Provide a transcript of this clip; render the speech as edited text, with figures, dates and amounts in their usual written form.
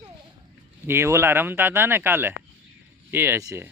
એ ઓલા રમતા હતા ને કાલે, એ હશે.